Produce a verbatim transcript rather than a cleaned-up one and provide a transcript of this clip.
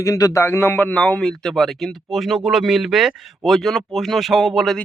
কিন্তু দাগ নাম্বার নাও মিলতে পারে, কিন্তু প্রশ্নগুলো মিলবে, ওই জন্য প্রশ্ন সহ বলে দিচ্ছি।